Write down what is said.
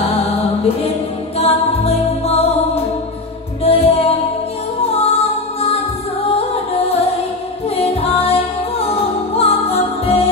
Biển cát mênh mông, đời em như hoa ngàn giữa đời, thuyền anh hôm qua cập bến.